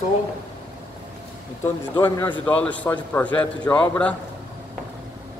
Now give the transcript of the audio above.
Em torno de 2 milhões de dólares só de projeto de obra.